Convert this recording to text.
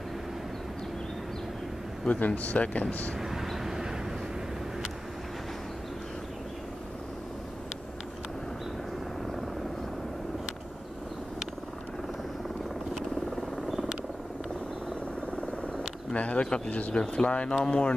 Within seconds. And that helicopter just been flying all morning.